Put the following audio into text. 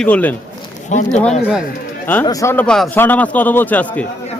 কি করলেন? বিক্রি হয়নি ভাই। হ্যাঁ, স্বর্ণ মাছ কত বলছে আজকে?